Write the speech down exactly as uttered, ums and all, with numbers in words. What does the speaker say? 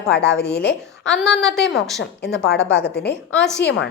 പാഠാവലിയിലെ അന്നന്നത്തെ മോക്ഷം എന്ന പാഠഭാഗത്തിന്റെ ആശയമാണ്.